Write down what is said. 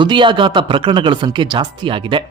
ಹೃದಯಾಘಾತ ಪ್ರಕರಣಗಳ ಸಂಖ್ಯೆ ಜಾಸ್ತಿ ಆಗಿದೆ.